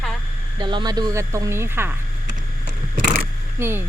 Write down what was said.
เดี๋ยวเรามาดูกันตรงนี้ค่ะ นี่